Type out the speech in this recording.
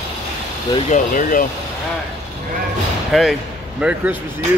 There you go. There you go. All right. Hey, Merry Christmas to you.